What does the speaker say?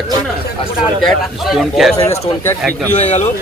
Stone cat, stone cat, stone cat বিক্রি হয়ে গেল।